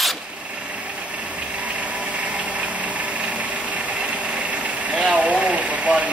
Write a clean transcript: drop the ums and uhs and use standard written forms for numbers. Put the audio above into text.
Now all of the bloody